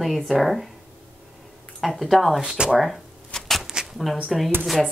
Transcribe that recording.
Laser at the dollar store, and I was going to use it as